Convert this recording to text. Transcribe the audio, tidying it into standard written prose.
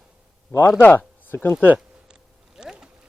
Var da sıkıntı.